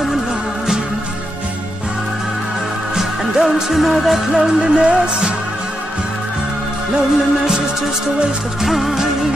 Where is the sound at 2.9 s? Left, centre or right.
Centre.